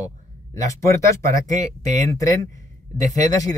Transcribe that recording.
las puertas para que te entren decenas y